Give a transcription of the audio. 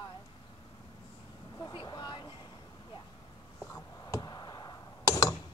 4 feet wide. Yeah.